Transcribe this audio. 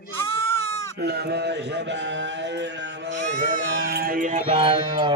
नमो शिवाय, नमो शिवाय।